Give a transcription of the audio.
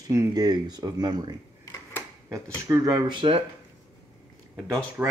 Gigs of memory. Got the screwdriver set, a dust rag.